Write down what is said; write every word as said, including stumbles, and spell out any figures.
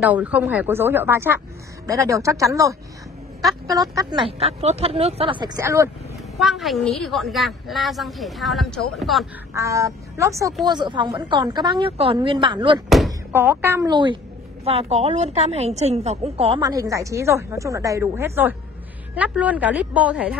Đầu không hề có dấu hiệu va chạm. Đấy là điều chắc chắn rồi. Cắt cái lốt cắt này, các lốt thoát nước rất là sạch sẽ luôn. Khoang hành lý thì gọn gàng, la răng thể thao năm chấu vẫn còn, à, lốp sơ cua dự phòng vẫn còn các bác nhé, còn nguyên bản luôn. Có cam lùi và có luôn cam hành trình và cũng có màn hình giải trí rồi, nói chung là đầy đủ hết rồi. Lắp luôn cả lipo thể thao.